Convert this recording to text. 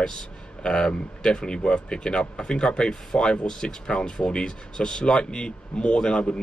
Definitely worth picking up. I think I paid £5 or £6 for these, so slightly more than I would